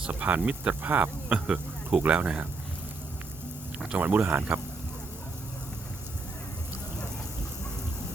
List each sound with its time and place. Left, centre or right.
0.0 s speech: centre
3.8 s speech: centre